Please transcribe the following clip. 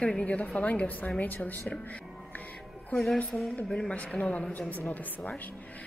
Bir videoda falan göstermeye çalışırım. Koridorun sonunda da bölüm başkanı olan hocamızın odası var.